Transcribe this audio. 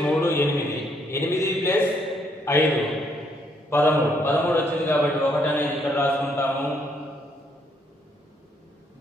3 8, 8 + 5 13, 13 వచ్చింది కాబట్టి 1 అనేది ఇక్కడ రాసుకుంటాము.